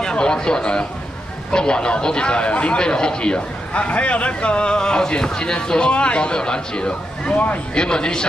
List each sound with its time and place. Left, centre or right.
0.0 s a man's voice: left
7.3 s speech: left
7.7 s a man's voice: left